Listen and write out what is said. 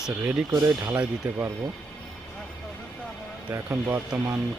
Ready করে ঢালাই দিতে পারবো। তো এখন বর্তমান